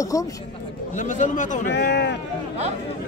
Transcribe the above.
لا مازالوا ما عطاوناش.